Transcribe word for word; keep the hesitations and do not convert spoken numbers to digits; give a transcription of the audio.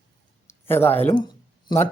ഏതായാലും.